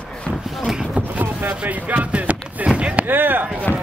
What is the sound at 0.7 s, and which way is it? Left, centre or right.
Speech, centre.